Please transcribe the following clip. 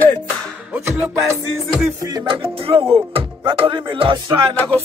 Ojú ló pẹ́ sí sísí fíìmù ẹni dúró wò. Bẹ́ẹ̀ tó rí mi lọ shrine, I go.